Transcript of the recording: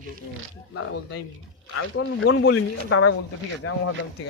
দাদা বলতো, আমি তখন বোন বলিনি, দাদা বলতো, ঠিক আছে। আমি ভাবলাম ঠিক।